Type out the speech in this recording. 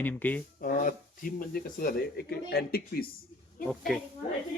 नेमके? थीम म्हणजे कसं झालंय, एक antique piece. Okay.